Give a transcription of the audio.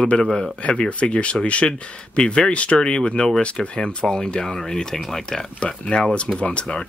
Bit of a heavier figure, so he should be very sturdy with no risk of him falling down or anything like that. But now let's move on to the